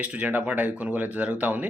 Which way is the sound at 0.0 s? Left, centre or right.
Right.